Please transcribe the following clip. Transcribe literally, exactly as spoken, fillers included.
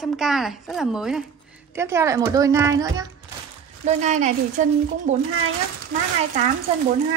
Trăm k này, rất là mới này. Tiếp theo lại một đôi nai nữa nhá. Đôi nai này thì chân cũng bốn mươi hai nhá, mã hai mươi tám, chân bốn mươi hai.